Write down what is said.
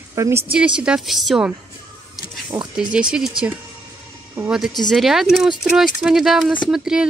Поместили сюда все. Ух ты, здесь, видите, вот эти зарядные устройства недавно смотрели.